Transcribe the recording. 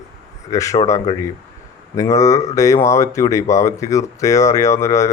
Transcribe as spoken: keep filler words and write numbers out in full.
രക്ഷപ്പെടാൻ കഴിയും. നിങ്ങളുടെയും ആ വ്യക്തിയുടെയും, ഇപ്പോൾ ആ വ്യക്തിക്ക് കൃത്യം അറിയാവുന്നൊരു കാര്യം.